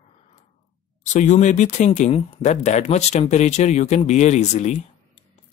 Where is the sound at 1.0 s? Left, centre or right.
Left.